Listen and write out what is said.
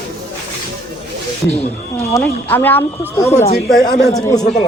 অনেক আমি আম খুঁজতেছিলাম। আমি আনছি 1500 টাকা।